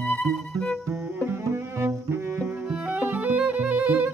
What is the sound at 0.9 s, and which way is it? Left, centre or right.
Music, right.